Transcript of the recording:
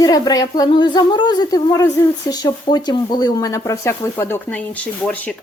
Ребра я планую заморозити в морозилці, щоб потім були у мене про всяк випадок на інший борщик.